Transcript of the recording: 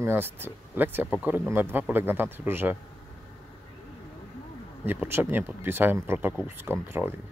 Natomiast lekcja pokory numer 2 polega na tym, że niepotrzebnie podpisałem protokół z kontroli.